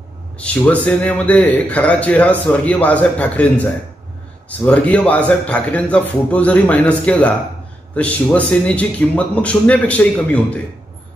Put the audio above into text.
शिवसेनेमध्ये खरा चेहरा स्वर्गीय बाळासाहेब ठाकरेंचा आहे. स्वर्गीय बाळासाहेब ठाकरेंचा फोटो जरी मायनस केला तर शिवसेनेची किंमत मग शून्यापेक्षाही कमी होते.